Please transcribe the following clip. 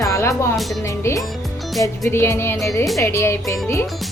చాలా బాగుంటుందండి. వెజ్ బిర్యానీ అనేది రెడీ అయిపోయింది.